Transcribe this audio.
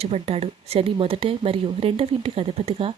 శని మొదటి మరియు రెండవ ఇంటికి అధిపతిగా.